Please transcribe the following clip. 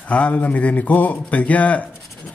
Άλλο ένα μηδενικό, παιδιά.